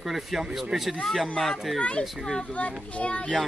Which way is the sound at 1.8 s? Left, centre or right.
Left.